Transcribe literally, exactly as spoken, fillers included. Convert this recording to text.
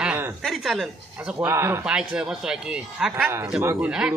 तरी चालेल. असं गोल फिरून पाहायचं मस्त आहे की. हा का? त्याच्या भोवती ना.